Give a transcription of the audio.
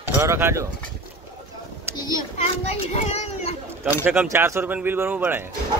થોડો ખાજો. કમસે કમ 400 રૂપિયાનું બિલ ભરવું પડે.